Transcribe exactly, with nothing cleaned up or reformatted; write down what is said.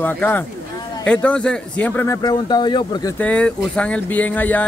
Acá. Entonces, siempre me he preguntado yo por qué ustedes usan el bien allá.